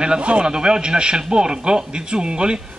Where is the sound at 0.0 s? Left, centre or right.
Right.